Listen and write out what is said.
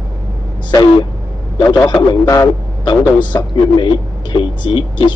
四，有咗黑名單，等到10月尾期指結。